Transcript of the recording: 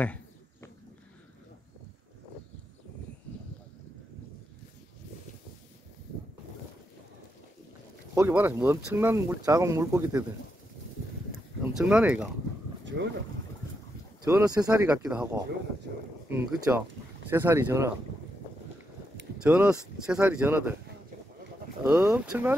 고기 봐라, 뭐 엄청난 작은 물고기들. 엄청나네, 이거. 전어. 전어 세 살이 같기도 하고. 전어. 응, 그죠? 세 살이 전어. 전어, 세 살이 전어들. 엄청나네.